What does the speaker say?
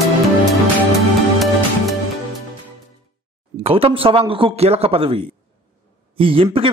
గౌతమ్ సవాంగ్కు కీలక పదవి. ఈ ఎంపిక.